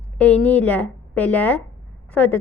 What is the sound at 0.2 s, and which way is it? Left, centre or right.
A woman's voice, centre.